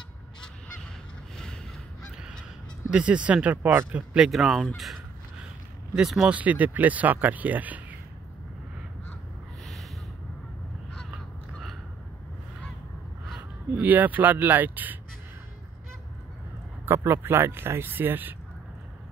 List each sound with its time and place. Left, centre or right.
2.9 s speech: centre
4.3 s fowl: centre
5.9 s speech: centre
6.3 s speech: centre
13.4 s speech: right
16.8 s speech: right